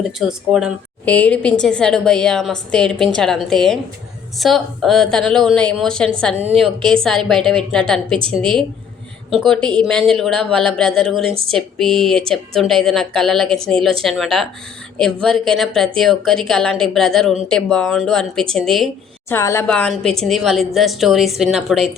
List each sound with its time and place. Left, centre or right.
0.0 s a woman's voice: centre
6.3 s a woman's voice: right
6.6 s a woman's voice: centre
8.2 s a woman's voice: right
9.4 s a woman's voice: centre